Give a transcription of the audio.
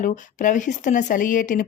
ప్రవహిస్తున్న సెలయేటిని.